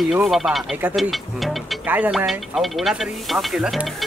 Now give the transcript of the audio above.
यो बाबा, ऐका तरी, काय झालंय? अहो बोला तरी. माफ केलं.